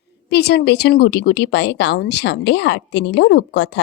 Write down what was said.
পেছন পেছন গুটি গুটি পায়ে গাউন সামলে হাঁটতে নিল রূপকথা।